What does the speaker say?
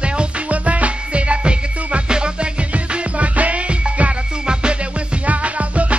That hoe she was lame. Said I take it to my crib, I'm thinking, is it my game? Got her to my crib that when she hot, I look.